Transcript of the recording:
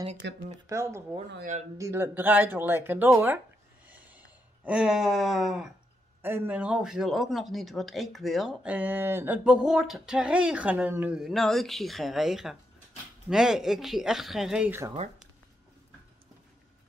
En ik heb mijn spel ervoor. Nou ja, die draait wel lekker door. En mijn hoofd wil ook nog niet wat ik wil. En het behoort te regenen nu. Nou, ik zie geen regen. Nee, ik zie echt geen regen hoor.